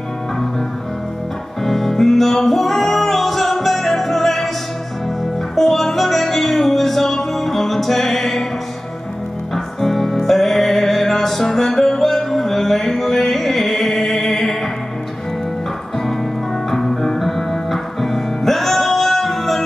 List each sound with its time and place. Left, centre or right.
1.6 s music: centre
5.6 s music: centre
9.8 s music: centre
16.7 s music: centre